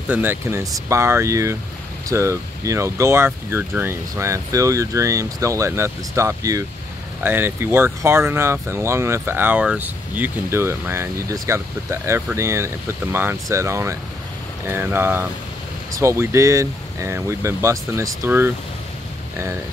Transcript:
Something that can inspire you to, you know, go after your dreams, man. Feel your dreams. Don't let nothing stop you. And if you work hard enough and long enough hours, you can do it, man. You just got to put the effort in and put the mindset on it. And it's what we did, and we've been busting this through. And